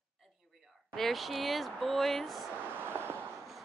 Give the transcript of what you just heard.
And here we are. There she is, boys.